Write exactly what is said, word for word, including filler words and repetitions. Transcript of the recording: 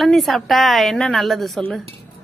இளநீ சாப்பிட்டா என்ன நல்லது சொல்லு?